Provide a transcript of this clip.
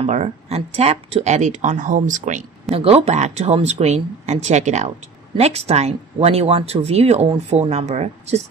And tap to edit on home screen. Now go back to home screen and check it out. Next time, when you want to view your own phone number, just